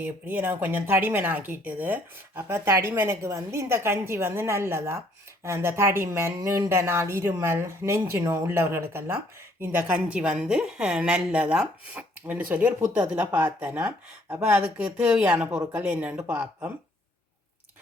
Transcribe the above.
எப்படி எனக்கு கொஞ்சம் தடிமன் ஆக்கிட்டுது. அப்போ தடிமனுக்கு வந்து இந்த கஞ்சி வந்து நல்லதாக. அந்த தடிமன், நீண்ட நாள் இருமல், நெஞ்சு நோய் உள்ளவர்களுக்கெல்லாம் இந்த கஞ்சி வந்து நல்லதாக என்று சொல்லி ஒரு புத்தகத்தில் பார்த்தேன் நான். அப்போ அதுக்கு தேவையான பொருட்கள் என்னென்னு பார்ப்போம்.